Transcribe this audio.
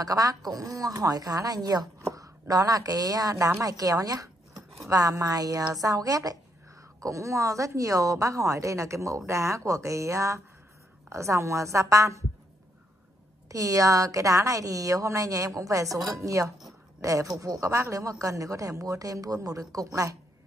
Các bác cũng hỏi khá là nhiều. Đó là cái đá mài kéo nhé, và mài dao ghép đấy. Cũng rất nhiều bác hỏi đây là cái mẫu đá của cái dòng Japan. Thì cái đá này thì hôm nay nhà em cũng về số lượng nhiều để phục vụ các bác, nếu mà cần thì có thể mua thêm luôn một cái cục này.